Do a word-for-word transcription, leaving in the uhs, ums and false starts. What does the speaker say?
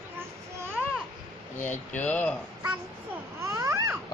Iya, Cuk.